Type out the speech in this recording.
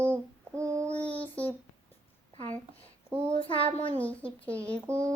9 28, 9 3은 27, 9.